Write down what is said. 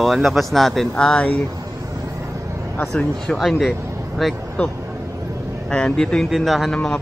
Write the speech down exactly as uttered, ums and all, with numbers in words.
So, ang labas natin ay Asuncion, ay hindi, Recto. Ayan, dito yung tindahan ng mga